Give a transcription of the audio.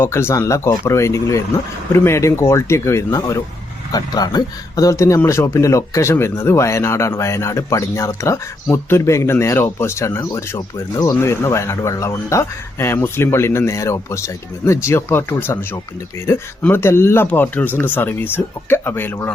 Local സാധനമല്ല, copper വൈൻഡിങ്ങിൽ വരുന്ന ഒരു മീഡിയം ക്വാളിറ്റി ഒക്കെ വരുന്ന ഒരു കട്ടറാണ്. അതുപോലെ തന്നെ നമ്മുടെ ഷോപ്പിന്റെ ലൊക്കേഷൻ വരുന്നത് വയനാടാണ്. വയനാട് പടിഞ്ഞാറത്തറ മുത്തൂറ്റ് ബാങ്കിന്റെ നേരെ ഓപ്പോസിറ്റാണ് ഒരു ഷോപ്പ് വരുന്നത്. ഒന്ന് വരുന്നത് വയനാട് വെള്ളമുണ്ട മുസ്ലിം പള്ളീന്റെ നേരെ ഓപ്പോസിറ്റ് ആയിട്ട് വരുന്നത് ജിയോ പവർ ടൂൾസ് ആണ് ഷോപ്പിന്റെ പേര്. നമ്മളത്തെ എല്ലാ പവർ ടൂൾസിന്റെ സർവീസ് ഒക്കെ അവൈലബിൾ ആണ്.